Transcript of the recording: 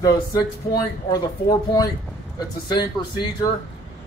The 6-point or the 4-point, it's the same procedure.